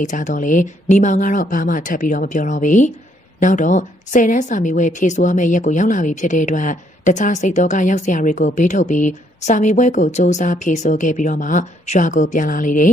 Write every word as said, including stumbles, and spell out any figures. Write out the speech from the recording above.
ကြတော့လေ နီမောင်ကတော့ ဘာမှထပ်ပြီးတော့မပြောတော့ဘူး။ နောက်တော့ ဆယ်တန်းစာမေးပွဲဖြေဆိုရမယ့်ရက်ကိုရောက်လာပြီဖြစ်တဲ့အတွက် တခြားစိတ်တော်ကရောက်စရာတွေကိုဘေးထုတ်ပြီး စာမေးပွဲကိုစူးစမ်းဖြေဆိုခဲ့ပြီးတော့မှ ရွာကိုပြန်လာလေတယ်။